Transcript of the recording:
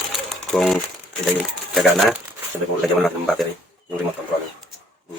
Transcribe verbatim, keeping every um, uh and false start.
Kung ito yung gagana. Siyempre po, lagyan muna natin ng battery yung remote control.